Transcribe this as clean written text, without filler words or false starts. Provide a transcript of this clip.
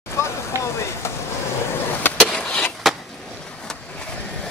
Fuck the police.